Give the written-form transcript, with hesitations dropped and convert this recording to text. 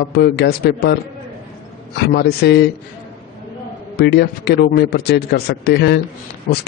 आप gas paper हमारे से PDF के रूप में परचेज कर सकते हैं। उसके।